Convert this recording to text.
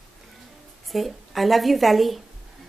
Say, I love you, Valley.